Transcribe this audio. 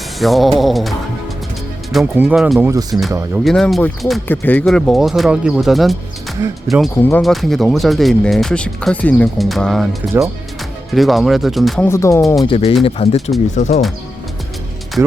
야, 이런 공간은 너무 좋습니다. 여기는 뭐 꼭 이렇게 베이글을 먹어서라기보다는 이런 공간 같은 게 너무 잘 돼 있네. 휴식할 수 있는 공간, 그죠? 그리고 아무래도 좀 성수동 이제 메인의 반대쪽에 있어서.